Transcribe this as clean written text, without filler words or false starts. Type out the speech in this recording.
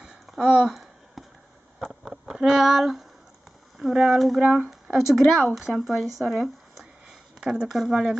O, Real. W Realu gra. Znaczy grał, chciałem powiedzieć, sorry. Ricardo Carvalho.